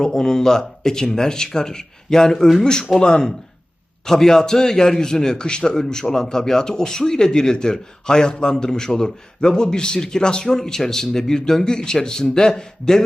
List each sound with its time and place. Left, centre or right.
0.0 s a man's voice: centre